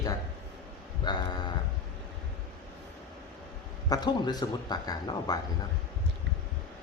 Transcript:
จาก ปทุมหรือสมุทรปราการเนาะบาดนี้เนาะ